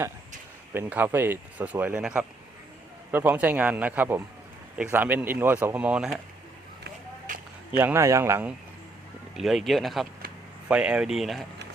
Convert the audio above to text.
เป็นคาเฟ่สวยๆเลยนะครับ รถพร้อมใช้งานนะครับผม X3N Invoice สพมนะฮะ ยางหน้ายางหลัง เหลืออีกเยอะนะครับ ไฟ LED นะฮะ